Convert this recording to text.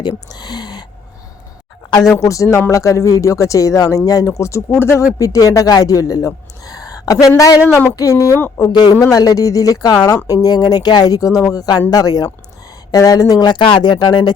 അതിനെക്കുറിച്ച് നമ്മളൊക്കെ ഒരു വീഡിയോ ഒക്കെ ചെയ്തതാണ്. ഇനി അതിനെക്കുറിച്ച് കൂടുതൽ റിപ്പീറ്റ് ചെയ്യേണ്ട കാര്യമില്ലല്ലോ. അപ്പോൾ എന്തായാലും നമുക്ക് ഇനിയും ഗെയിം നല്ല രീതിയിൽ കാണാം. ഇനി എങ്ങനെയൊക്കെ ആയിരിക്കും നമുക്ക് കണ്ടറിയണം. ഏതായാലും നിങ്ങളൊക്കെ ആദ്യമായിട്ടാണ് എന്റെ